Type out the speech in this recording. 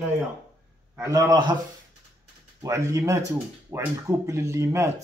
على رهف وعلى اللي ماتوا وعلى ال couple اللي مات.